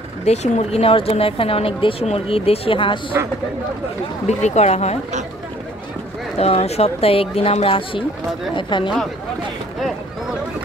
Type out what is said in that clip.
দেশি মুরগি নেওয়ার জন্য এখানে অনেক দেশি মুরগি, দেশি হাঁস বিক্রি করা হয়। তো সপ্তাহে একদিন আমরা আসি এখানে।